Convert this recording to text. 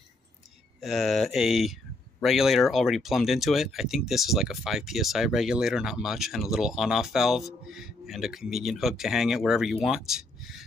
A regulator already plumbed into it. I think this is like a 5 PSI regulator, not much, and a little on-off valve and a convenient hook to hang it wherever you want.